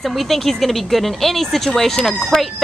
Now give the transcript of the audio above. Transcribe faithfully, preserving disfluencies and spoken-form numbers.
And we think he's gonna be good in any situation, a great